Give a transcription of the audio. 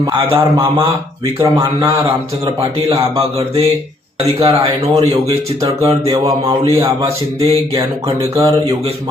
आधार मामा, विक्रम अण्णा, रामचंद्र पाटील, आबा गर्दे, अधिकार आयनोर, योगेश चितळकर, देवा माऊली, आबा शिंदे, ज्ञानू खंडेकर, योगेश.